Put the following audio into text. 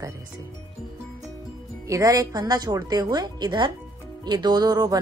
तरह से। इधर एक फंदा छोड़ते हुए इधर ये दो दो रो।